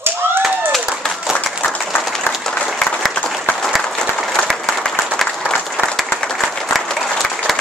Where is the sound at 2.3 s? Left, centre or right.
Left.